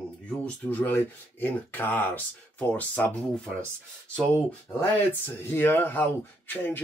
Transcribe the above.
Used usually in cars for subwoofers. So let's hear how changes.